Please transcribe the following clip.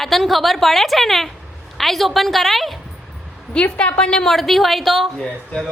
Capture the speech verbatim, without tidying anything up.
આ તને ખબર પડે છે ને? આઈઝ ઓપન કરાય, ગિફ્ટ આપણને મળતી હોય તો. યસ, ચલો.